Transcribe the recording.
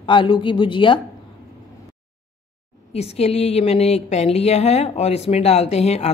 आलू की भुजिया। इसके लिए ये मैंने एक पैन लिया है और इसमें डालते हैं।